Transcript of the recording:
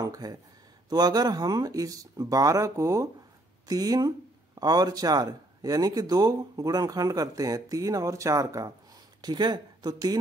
अंक है। तो अगर हम इस 12 को 3 और 4 यानी कि दो गुणनखंड करते हैं 3 और 4 का, ठीक है, तो 3।